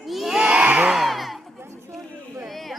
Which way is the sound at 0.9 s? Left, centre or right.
Centre.